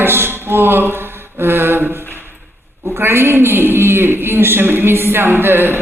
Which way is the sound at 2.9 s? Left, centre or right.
Right.